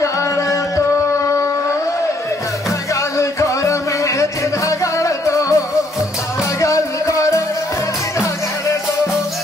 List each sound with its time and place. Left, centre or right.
0.0 s music: left
3.2 s music: left
6.6 s music: left